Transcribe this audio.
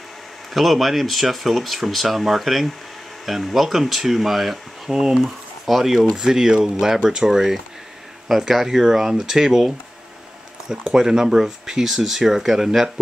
Hello, my name is Jeff Phillips from Sound Marketing, and welcome to my home audio video laboratory. I've got here on the table quite a number of pieces here. I've got a